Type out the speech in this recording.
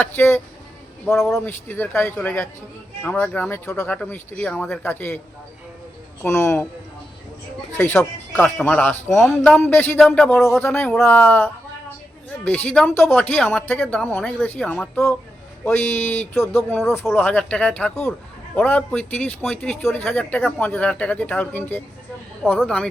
যাচ্ছে, বড় বড় মিস্ত্রিদের কাছে চলে যাচ্ছে। আমরা গ্রামের ছোটোখাটো মিস্ত্রি, আমাদের কাছে কোনো সেই সব কাস্টমার কম দাম বেশি দামটা বড় কথা নয়, ওরা বেশি দাম তো বটেই, আমার থেকে দাম অনেক বেশি। আমার তো ওই 14, 15, 16 হাজার টাকায় ঠাকুর, ওরা 30, 35, 40 হাজার টাকা, 50,000 টাকা দিয়ে ঠাকুর কিনছে, অত দামি।